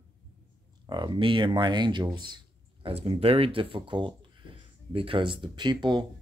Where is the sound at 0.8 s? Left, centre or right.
Centre.